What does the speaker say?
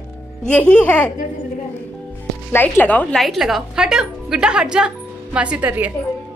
यही है। लाइट लगाओ, लाइट लगाओ। हट गुड्डा हट जा, मासी उतर रही है।